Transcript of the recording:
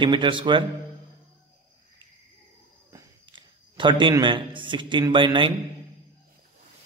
Centimetre square. 13 में 16 by 9।